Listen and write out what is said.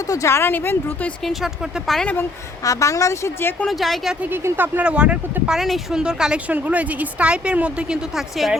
তো যারা নেবেন দ্রুত স্ক্রিনশট করতে পারেন এবং বাংলাদেশের যে কোনো জায়গা থেকে কিন্তু আপনারা অর্ডার করতে পারেন এই সুন্দর কালেকশনগুলো। এই যে স্টাইপের মধ্যে কিন্তু থাকছে।